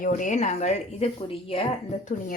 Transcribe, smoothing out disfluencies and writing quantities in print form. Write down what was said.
நாங்கள் இதுக்குரிய இந்த துணியை.